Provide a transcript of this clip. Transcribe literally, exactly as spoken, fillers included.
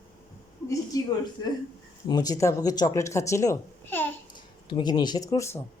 কি করছে? মুচিতা আপু কি চকলেট খাচ্ছিল? হ্যাঁ। তুমি কি নিষেধ করছো?